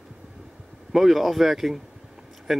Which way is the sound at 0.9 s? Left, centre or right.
Centre.